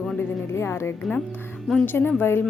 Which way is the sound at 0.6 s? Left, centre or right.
Left.